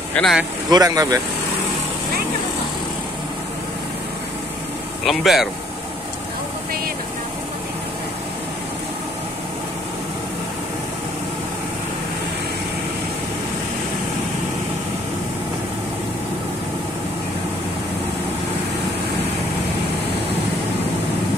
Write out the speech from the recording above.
Enak ya, goreng tapi. Lember.